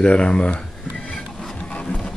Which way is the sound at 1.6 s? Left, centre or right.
Left.